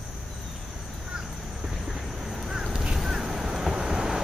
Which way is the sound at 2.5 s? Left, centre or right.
Centre.